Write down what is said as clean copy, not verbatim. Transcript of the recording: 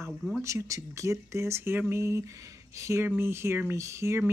I want you to get this. Hear me, hear me, hear me, hear me.